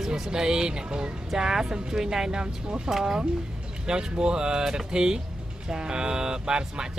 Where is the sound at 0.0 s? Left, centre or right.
Centre.